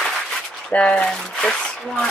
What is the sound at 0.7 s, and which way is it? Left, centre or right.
Speech, centre.